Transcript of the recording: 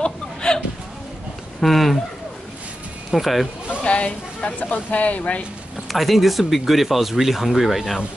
Okay. Okay, that's okay, right? I think this would be good if I was really hungry right now.